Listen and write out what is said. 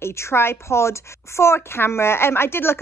a tripod for a camera. I did look